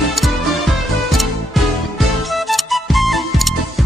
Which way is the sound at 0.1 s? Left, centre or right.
Centre.